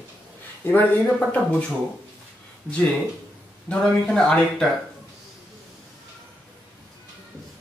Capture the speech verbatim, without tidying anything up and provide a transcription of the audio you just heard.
এবার এই ব্যাপারটা বোঝো যে ধরো আমি এখানে আরেকটা।